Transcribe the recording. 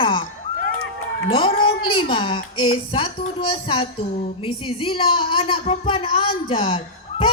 Lorong 5 A121 Mrs. Zila anak perempuan Anjar.